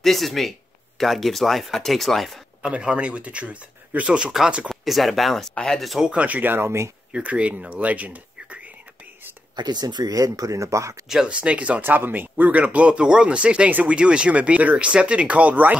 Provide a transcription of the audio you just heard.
This is me. God gives life. God takes life. I'm in harmony with the truth. Your social consequence is out of balance. I had this whole country down on me. You're creating a legend. You're creating a beast. I can send for your head and put it in a box. Jealous snake is on top of me. We were going to blow up the world in the six things that we do as human beings that are accepted and called right.